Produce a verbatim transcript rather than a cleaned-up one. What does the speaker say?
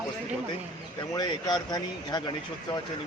उपस्थित होते. त्यामुळे एका अर्थाने ह्या गणेशोत्सवाच्या.